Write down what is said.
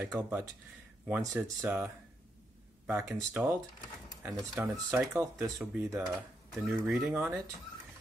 But once it's back installed and it's done its cycle, this will be the new reading on it.